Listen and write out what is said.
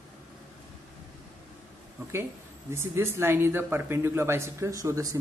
Okay, this line is the perpendicular bisector, so the